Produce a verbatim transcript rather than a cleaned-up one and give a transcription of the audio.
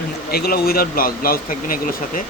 এগুলো without blouse, blouse থাকবে না এগুলোর সাথে।